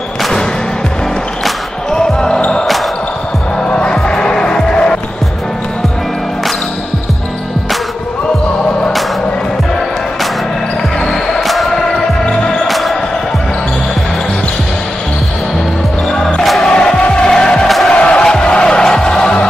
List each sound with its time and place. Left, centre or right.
1.9 s basketball bounce: centre
3.5 s music: centre
11.1 s basketball bounce: centre
12.3 s basketball bounce: centre
12.6 s music: centre
16.6 s music: centre